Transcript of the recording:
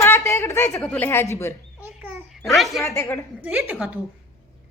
आत्याकडे जायचं का तुला ह्या आजीबर? रेशमा आत्याकडे. येते का तू?